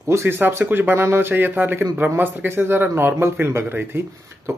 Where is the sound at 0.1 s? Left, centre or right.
Right.